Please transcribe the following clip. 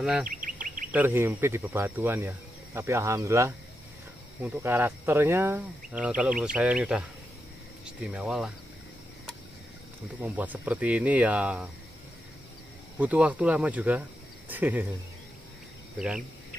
Karena terhimpit di bebatuan ya. Tapi alhamdulillah untuk karakternya kalau menurut saya ini udah istimewa lah. Untuk membuat seperti ini ya butuh waktu lama juga. Gitu kan.